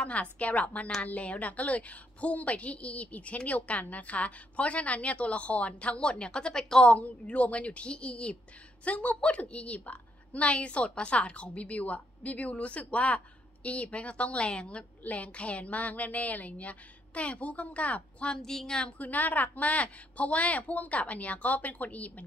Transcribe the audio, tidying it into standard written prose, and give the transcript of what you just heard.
มหา scarab มานานแล้วนะก็เลยพุ่งไปที่อียิปต์อีกเช่นเดียวกันนะคะ เพราะฉะนั้นเนี่ยตัวละครทั้งหมดเนี่ยก็จะไปกองรวมกันอยู่ที่อียิปต์ซึ่งเมื่อพูดถึงอียิปต์อะในโสตประสาทของบีบิวอะบีบิวรู้สึกว่าอียิปต์แม่งจะต้องแรงแรงแค้นมากแน่ๆอะไรเงี้ย แต่ผู้กำกับความดีงามคือน่ารักมาก เพราะว่าผู้กำกับอันเนี้ยก็เป็นคนอียิปต์เหมือน